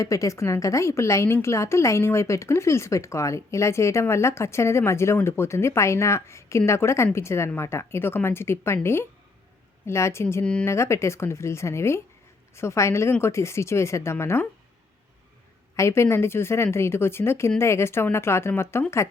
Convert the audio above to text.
పెట్టేసుకున్నాను కదా. ఇప్పుడు lining cloth lining వైపు పెట్టుకుని ఫ్రిల్స్ పెట్టుకోవాలి. ఇలా చేయటం వల్ల ఖర్చు అనేది మధ్యలో ఉండిపోతుంది, పైన కింద కూడా కనిపించదు అనమాట. ఇది ఒక మంచి టిప్ అండి. ఇలా చిన్న చిన్నగా పెట్టేసుకోండి ఫ్రిల్స్ అనేవి. సో ఫైనల్గా ఇంకో స్టిచ్ వేసేద్దాం మనం. అయిపోయిందండి. చూసారా ఎంత నీట్గా వచ్చిందో. కింద ఎగస్ట్రా ఉన్న క్లాత్ని మొత్తం కట్.